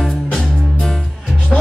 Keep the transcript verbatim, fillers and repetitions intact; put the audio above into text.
Что